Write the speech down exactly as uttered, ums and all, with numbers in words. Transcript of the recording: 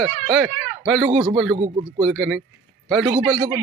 ए पहले डुगू पहले डुगू, कोई दिक्कत नहीं, पहले डुगू पहले।